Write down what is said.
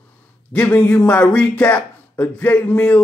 Giving you my recap of Jaymil